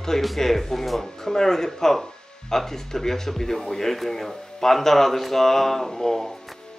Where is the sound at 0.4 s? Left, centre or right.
Centre.